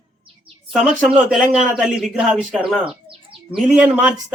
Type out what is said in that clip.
సమక్షంలో తెలంగాణ తల్లి విగ్రహావిష్కరణ. Million March.